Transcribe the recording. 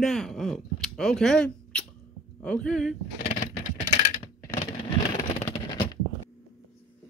Now. Oh, okay. Okay.